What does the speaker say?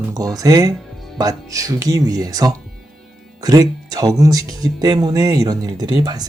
것에 맞추기 위해서, 그래 적응시키기 때문에 이런 일들이 발생.